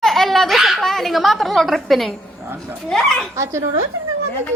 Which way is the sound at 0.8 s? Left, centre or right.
Centre.